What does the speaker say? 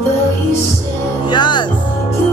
Yes.